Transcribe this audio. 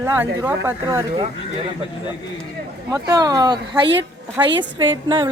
எல்லாம் 5 ரூபா 10 ரூபா இருக்குது. மொத்தம் ஹையஸ்ட் ரேட்னா.